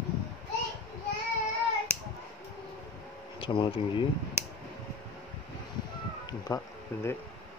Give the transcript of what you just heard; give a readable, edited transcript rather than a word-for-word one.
Sama tinggi. Nampak pendek.